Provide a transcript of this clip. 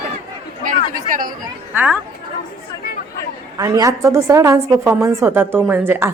हा. आणि आजचा दुसरा डान्स परफॉर्मन्स होता तो म्हणजे.